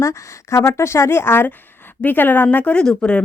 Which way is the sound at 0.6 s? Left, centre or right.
Left.